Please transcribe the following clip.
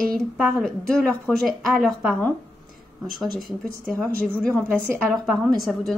Et ils parlent de leur projet à leurs parents. Je crois que j'ai fait une petite erreur. J'ai voulu remplacer à leurs parents, mais ça vous donne.